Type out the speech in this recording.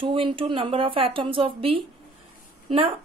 2 into number of atoms of B. Now